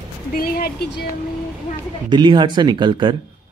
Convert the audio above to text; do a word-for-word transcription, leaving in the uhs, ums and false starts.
दिल्ली हाट की जर्नी यहाँ से। दिल्ली हाट से निकलकर।